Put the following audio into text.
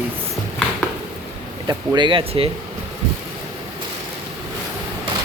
এটা পড়ে গেছে।